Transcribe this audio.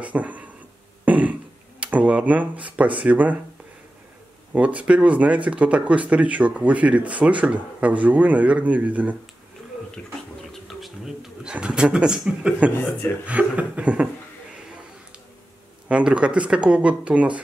Ясно. Ладно, спасибо. Вот теперь вы знаете, кто такой старичок. В эфире-то слышали, а вживую, наверное, не видели. На точку смотреть, он так снимает туда-сюда, туда-сюда. Везде. Андрюха, а ты с какого года-то у нас?